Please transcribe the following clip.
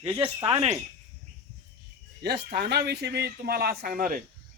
हे जे स्थान आहे, या स्थानाविषयी मी तुम्हाला आज सांगणार आहे.